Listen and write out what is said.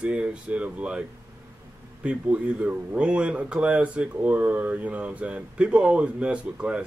Seeing shit of like people either ruin a classic or, you know what I'm saying? People always mess with classics.